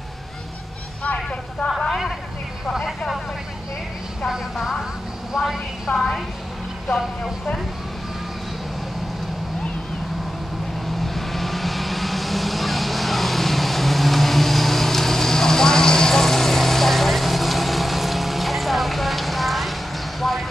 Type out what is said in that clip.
Right, on the start line, I can see we've got SL22, which is Gavin Marks, YB5, which is Don Hilton. YB127, SL39, YB.